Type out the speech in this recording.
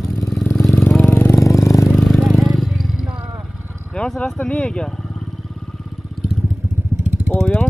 यहाँ से रास्ता नहीं है क्या? ओ, यहाँ।